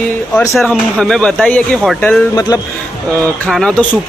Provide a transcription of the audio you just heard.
और सर, हमें बताइए कि होटल मतलब खाना तो।